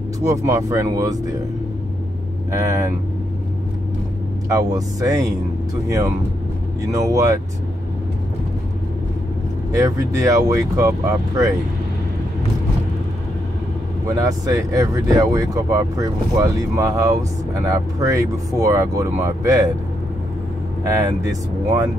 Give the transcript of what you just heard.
Two of my friends was there, and I was saying to him, you know what? Every day I wake up, I pray. When I say every day I wake up, I pray before I leave my house, and I pray before I go to my bed. And this one